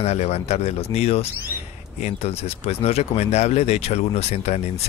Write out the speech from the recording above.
A levantar de los nidos y entonces pues no es recomendable. De hecho, algunos entran en